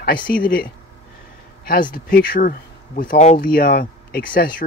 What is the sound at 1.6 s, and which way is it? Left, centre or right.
Speech, left.